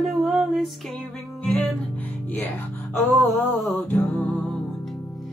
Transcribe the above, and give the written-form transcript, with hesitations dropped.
The wall is caving in. Yeah, oh, don't.